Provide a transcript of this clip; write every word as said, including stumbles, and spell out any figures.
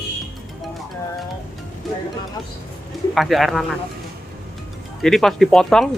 Pakai air nanas. Kasih air nanas. Jadi pas dipotong.